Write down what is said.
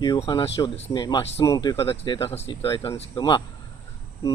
いうお話をですね、まあ質問という形で出させていただいたんですけど、まあ、